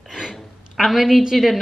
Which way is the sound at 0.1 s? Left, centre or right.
Right.